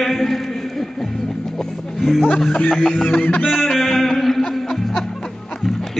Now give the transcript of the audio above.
You'll feel better.